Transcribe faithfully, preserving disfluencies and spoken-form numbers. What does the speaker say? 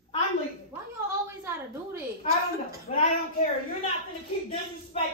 I'm leaving. Why y'all always gotta do this? I don't know, but I don't care. You're not gonna keep disrespecting.